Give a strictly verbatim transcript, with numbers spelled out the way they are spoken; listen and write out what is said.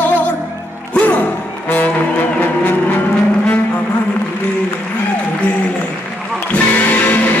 Amare crudele, amare crudele.